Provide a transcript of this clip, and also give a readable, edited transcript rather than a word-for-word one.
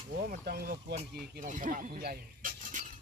โอ้ มันต้องรบกวนกี่น้องสมาผู้ใหญ่